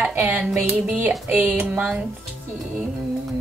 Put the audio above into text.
And maybe a monkey.